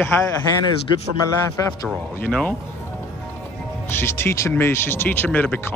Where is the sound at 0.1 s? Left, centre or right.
Left.